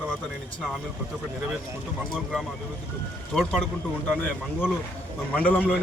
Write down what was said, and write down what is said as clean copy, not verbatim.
తర్వాత నేను ఇచ్చిన హామీలు ప్రతి ఒక్కటి నెరవేర్చుకుంటూ మంగోలు గ్రామ అభివృద్ధికి తోడ్పడుకుంటూ ఉంటాను. మంగోలు మండలంలోని.